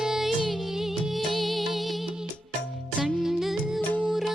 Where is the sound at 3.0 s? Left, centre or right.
Centre.